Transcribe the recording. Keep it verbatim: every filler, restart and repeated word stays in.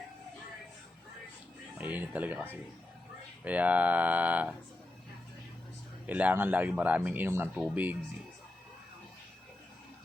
Mainit talaga kasi. Kaya kailangan lagi maraming inom ng tubig.